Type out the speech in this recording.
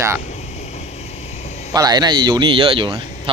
ปลาไหลน่าจะอยู่นี่เยอะอยู่นะถ้า